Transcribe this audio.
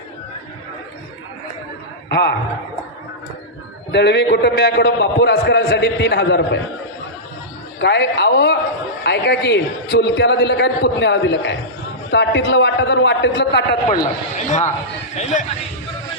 हा, दळवी कुटुंबियांकडून बापू रासकरांसाठी 3000 रुपये. काय अहो ऐका की, चुलत्याला दिलं काय, पुतण्याला दिलं काय? ताटीतलं वाटात आणि वाटीतलं ताटात पडलं. हा.